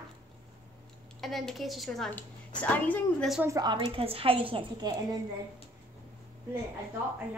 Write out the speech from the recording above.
And then the case just goes on. So I'm using this one for Aubrey because Heidi can't take it, and then the adult.